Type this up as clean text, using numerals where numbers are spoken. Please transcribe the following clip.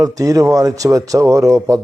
തീരുമാനിച്ചു വെച്ച ഓരോ.